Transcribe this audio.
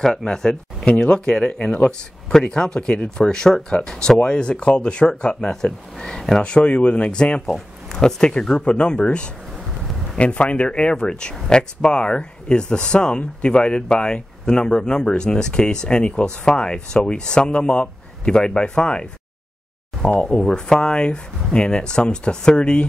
Method, and you look at it and it looks pretty complicated for a shortcut. So why is it called the shortcut method? And I'll show you with an example. Let's take a group of numbers and find their average. X bar is the sum divided by the number of numbers, in this case n equals 5. So we sum them up, divide by 5. All over 5, and that sums to 30.